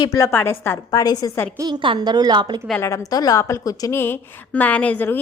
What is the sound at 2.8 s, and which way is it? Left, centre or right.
Speech, left.